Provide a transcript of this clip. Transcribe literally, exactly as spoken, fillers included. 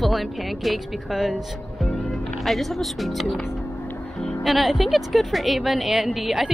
And pancakes because I just have a sweet tooth. And I think it's good for Ava and Andy. I think.